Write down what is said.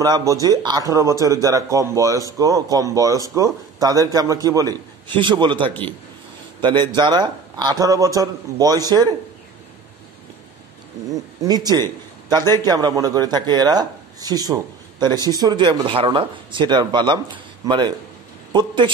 আমরা বুঝি 18 বছরের যারা কম বয়স্ক তাদেরকে আমরা কি বলি? শিশু বলে থাকি। তাহলে যারা 18 বছর বয়সের নিচে তাদেরকে আমরা মনে করে থাকি এরা শিশু। তাহলে শিশুর যে আমরা ধারণা সেটা পালাম, মানে প্রত্যেক।